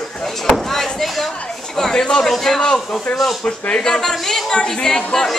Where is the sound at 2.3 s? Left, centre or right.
Centre.